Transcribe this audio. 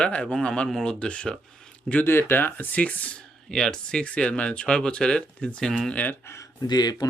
এবং আমার মূল উদ্দেশ্য। যদিও এটা 6 ইয়ার মানে 6 বছরের জিনসেংয়ের দিয়ে।